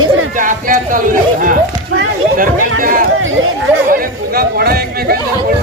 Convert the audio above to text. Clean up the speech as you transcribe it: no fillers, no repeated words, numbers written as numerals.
तुमच्या आतल्या आत चालू द्यायचं. हा, सर्कलच्या. अरे, फुगा फोडा एकमेकांच्या पळून.